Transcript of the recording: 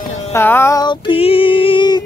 I'll be.